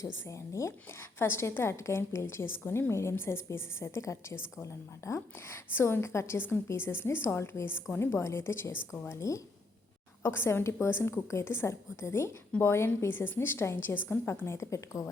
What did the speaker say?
చూసేయండి. ఫస్ట్ అయితే అరటికాయని పీల్ చేసుకొని medium size pieces అయితే కట్ చేసుకోవాలన్నమాట. సో ఇంకా కట్ చేసుకున్న పీసెస్ని సాల్ట్ వేసుకొని బాయిల్ అయితే చేసుకోవాలి. ఒక 70% కుక్ అయితే సరిపోతుంది. బాయిల్ అయిన పీసెస్ని స్ట్రైన్ చేసుకొని పక్కన అయితే పెట్టుకోవాలి.